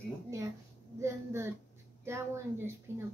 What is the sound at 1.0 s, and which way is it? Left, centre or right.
A woman's voice, centre.